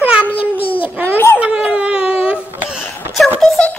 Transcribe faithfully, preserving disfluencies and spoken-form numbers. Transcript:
Kurabiyemi de yiyeyim. Çok teşekkür.